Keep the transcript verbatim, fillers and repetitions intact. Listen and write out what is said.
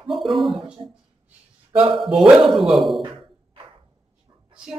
뭐 그런 거네, 그치? 그러니까 뭐에도 불구하고.